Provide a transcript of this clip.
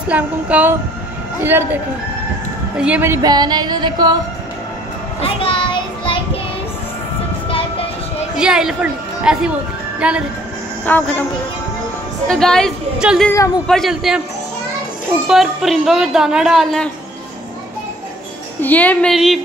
अस्सलाम कहो, इधर देखो, ये मेरी बहन है, इधर देखो। Hi guys, like and subscribe करें, शेयर। ये आई फुल ऐसी बोलती, जाने दे, काम खत्म करो। तो गाइस जल्दी से हम ऊपर चलते हैं, ऊपर परिंदों को दाना डालना है। ये मेरी।